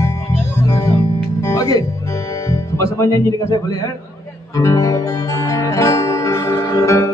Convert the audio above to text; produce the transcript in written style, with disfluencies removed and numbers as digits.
Okey. Sama-sama nyanyi dengan saya boleh eh?